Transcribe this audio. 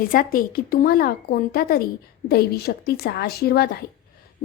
जाते की तुम्हाला कोणत्या तरी दैवी शक्तीचा आशीर्वाद आहे.